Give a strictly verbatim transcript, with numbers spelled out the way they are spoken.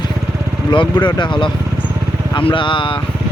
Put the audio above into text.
Blog ভিডিওটা হলো আমরা।